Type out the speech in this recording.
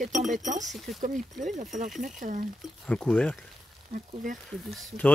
Ce qui est embêtant, c'est que comme il pleut, il va falloir que je mette un couvercle. Un couvercle dessous.